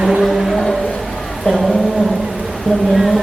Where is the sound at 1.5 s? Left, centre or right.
Left.